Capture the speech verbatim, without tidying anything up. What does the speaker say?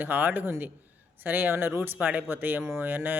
హార్డ్గా ఉంది. సరే, ఏమన్నా రూట్స్ పాడైపోతాయేమో, ఏమన్నా.